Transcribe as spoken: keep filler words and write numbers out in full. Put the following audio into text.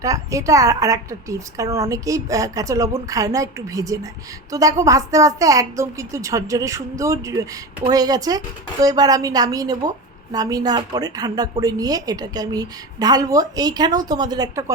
এটা আর একটা টিপস, কারণ অনেকেই কাঁচা লবণ খায় না, একটু ভেজে নেয়। তো দেখো ভাজতে ভাজতে একদম কিন্তু ঝরঝরে সুন্দর হয়ে গেছে। তো এবার আমি নামিয়ে নেব। নামিয়ে নেওয়ার পরে ঠান্ডা করে নিয়ে এটাকে আমি ঢালবো। এইখানেও তোমাদের একটা।